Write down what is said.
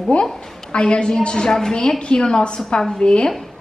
Aí a gente já vem aqui no nosso pavê.